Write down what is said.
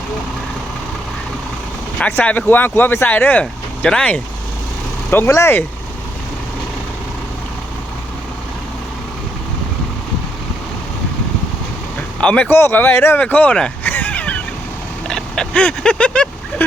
หักซ้ายไปขวา ขวาไปซ้ายเด้อ เจ้านาย ตรงไปเลย เอาแมคโครข่อยไว้เด้อ แมคโครน่ะ